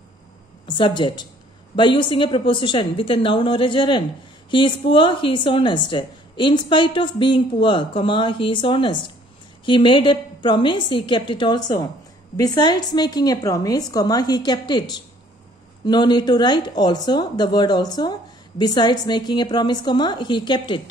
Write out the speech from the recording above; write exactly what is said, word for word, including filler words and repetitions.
Subject. By using a preposition with a noun or a gerund. He is poor, he is honest. In spite of being poor, comma, he is honest. He made a promise, he kept it also. Besides making a promise, comma, he kept it. No need to write also, the word also. Besides making a promise, comma, he kept it.